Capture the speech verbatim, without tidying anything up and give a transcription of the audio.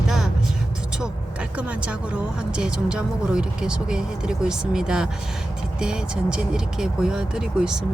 두 촉 깔끔한 작으로 황제 종자목으로 이렇게 소개해드리고 있습니다. 뒷대 전진 이렇게 보여드리고 있습니다.